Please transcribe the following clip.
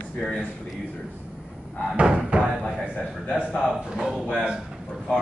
Experience for the users. You can apply it, like I said, for desktop, for mobile web, for car.